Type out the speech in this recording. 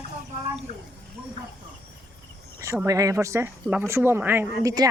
সবাই আয়া পড়ছে। বাবা শুভম আয় ভিতরে।